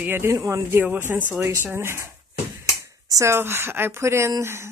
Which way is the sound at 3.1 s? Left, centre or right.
Right.